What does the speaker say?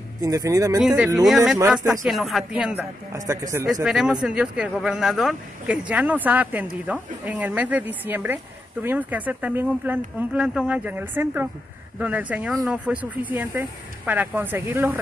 Indefinidamente, lunes, martes, hasta que nos atiendan. Hasta que se les Esperemos en Dios que el gobernador, que ya nos ha atendido en el mes de diciembre, tuvimos que hacer también un plantón allá en el centro, donde el señor no fue suficiente para conseguir los